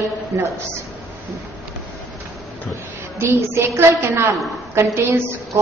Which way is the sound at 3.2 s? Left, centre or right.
Right.